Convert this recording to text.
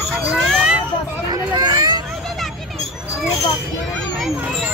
ये।